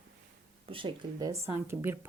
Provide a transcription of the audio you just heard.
Bu şekilde sanki bir